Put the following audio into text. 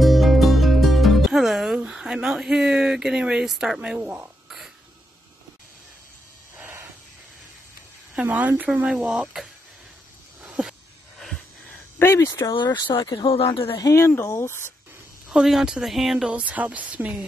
Hello, I'm out here getting ready to start my walk. I'm on for my walk. Baby stroller so I can hold on to the handles. Holding on to the handles helps me.